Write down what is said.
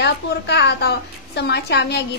Dapur kah atau semacamnya gitu.